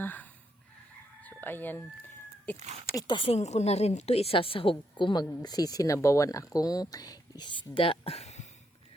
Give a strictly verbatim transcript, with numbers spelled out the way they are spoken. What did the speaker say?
So, ayan. Itasin ko na rin to. Isasahog ko. Magsisinabawan akong isda.